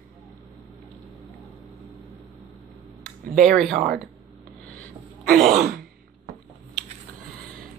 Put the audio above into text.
Very hard.